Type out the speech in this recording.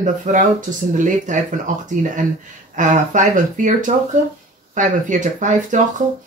De vrouw tussen de leeftijd van 18 en 45, 45, 50.